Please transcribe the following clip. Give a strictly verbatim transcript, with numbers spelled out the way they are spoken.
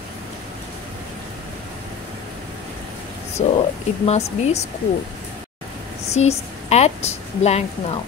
So it must be school. She's at blank now.